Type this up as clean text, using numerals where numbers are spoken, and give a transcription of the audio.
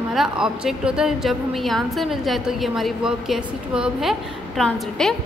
हमारा ऑब्जेक्ट होता है। जब हमें ये आंसर मिल जाए तो ये हमारी वर्ब कैसी वर्ब है, ट्रांजिटिव।